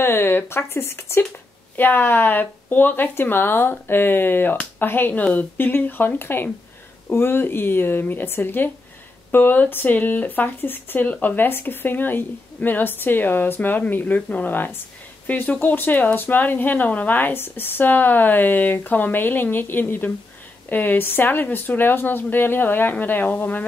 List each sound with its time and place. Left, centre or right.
0.0 s speech: left